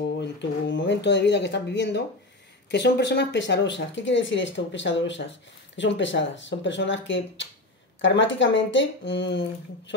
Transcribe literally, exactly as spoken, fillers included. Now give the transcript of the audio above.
En tu momento de vida que estás viviendo, que son personas pesarosas. ¿Qué quiere decir esto, pesarosas? Que son pesadas, son personas que karmáticamente mmm, son